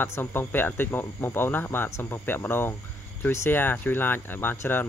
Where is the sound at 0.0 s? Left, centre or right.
Left.